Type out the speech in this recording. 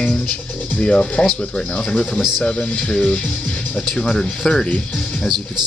Change the pulse width right now. If I move from a 7 to a 230, as you can